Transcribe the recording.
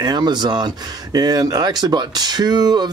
Amazon, and I actually bought two of